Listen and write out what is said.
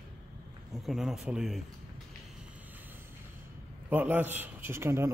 Well, go on then, I'll follow you. Right, lads, just going down to